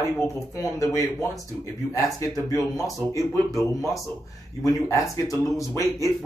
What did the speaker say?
Will perform the way it wants to. If you ask it to build muscle, it will build muscle. When you ask it to lose weight, it